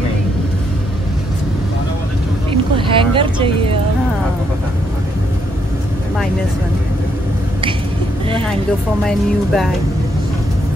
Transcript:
इनको हैंगर चाहिए अब। हाँ, -1. No hanger for my new bag.